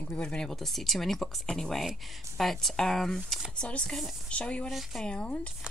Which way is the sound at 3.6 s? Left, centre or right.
Centre.